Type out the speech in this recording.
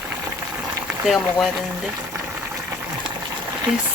내가 먹어야 되는데.